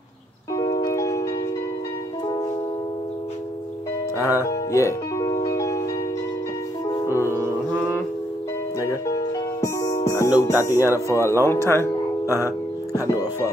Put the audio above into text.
Uh-huh, yeah. Mm-hmm. Nigga. I know Tatiana for a long time. Uh-huh. I know her for a